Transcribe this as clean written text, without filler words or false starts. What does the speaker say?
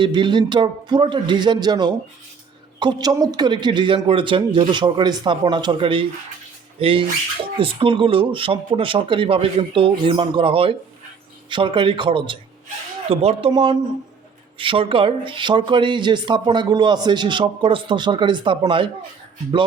এই বিল্ডিংটার পুরোটা ডিজাইন যেন খুব চমৎকার একটি ডিজাইন করেছেন। যেহেতু সরকারি স্থাপনা, সরকারি এই স্কুলগুলো সম্পূর্ণ সরকারিভাবে কিন্তু নির্মাণ করা হয় সরকারি খরচে। তো বর্তমান সরকার সরকারি যে স্থাপনাগুলো আছে সেই সব কটা সরকারি স্থাপনায় ব্লক।